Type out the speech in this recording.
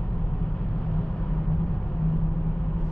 (no speech)